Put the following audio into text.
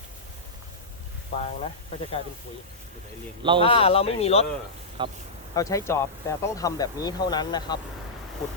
ฟางนะก็จะกลายเป็นปุ๋ย ถ้าเราไม่มีรถ ครับ เราใช้จอบแต่ต้องทำแบบนี้เท่านั้นนะครับ ขุด